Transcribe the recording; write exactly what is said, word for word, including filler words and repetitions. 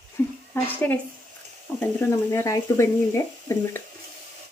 ಅಷ್ಟೇ ಗೈಸ್. ಬಂದರು ನಮ್ಮ ಮನೆಯವ್ರು, ಆಯಿತು ಬನ್ನಿ ಅಂದೆ, ಬಂದ್ಬಿಟ್ರು.